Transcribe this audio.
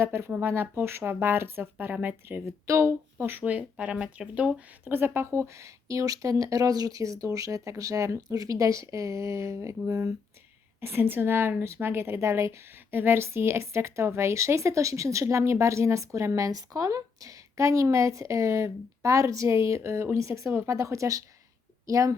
Perfumowana poszła bardzo w parametry w dół, poszły parametry w dół tego zapachu i już ten rozrzut jest duży, także już widać jakby esencjonalność, magię i tak dalej wersji ekstraktowej. 683 dla mnie bardziej na skórę męską. Ganymede bardziej uniseksowo wypada, chociaż ja bym